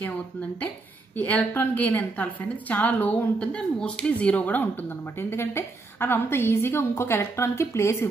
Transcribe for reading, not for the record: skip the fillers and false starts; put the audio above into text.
ఏమవుతుందంటే ఈ electron gain enthalpy అనేది చాలా లో ఉంటుంది and mostly zero కూడా ఉంటుంది అనమాట. ఎందుకంటే అవి అంత ఈజీగా ఇంకొక ఎలక్ట్రాన్కి ప్లేస్.